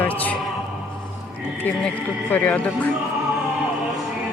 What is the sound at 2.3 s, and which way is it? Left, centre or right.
Speech, centre.